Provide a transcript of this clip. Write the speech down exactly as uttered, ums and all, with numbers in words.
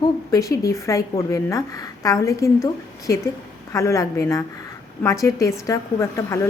খুব বেশি deep fry করবেন না, তাহলে কিন্তু খেতে ভালো লাগবে না, মাছের টেস্টটা খুব একটা ভালো।